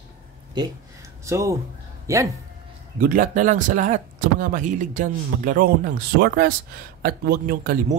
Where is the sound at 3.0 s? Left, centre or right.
Right.